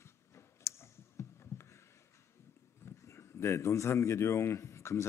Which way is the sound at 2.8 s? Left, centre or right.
Left.